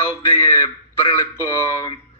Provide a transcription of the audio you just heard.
Ovde je prelepo.